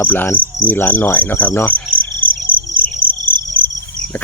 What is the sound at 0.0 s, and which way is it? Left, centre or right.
Cricket, left.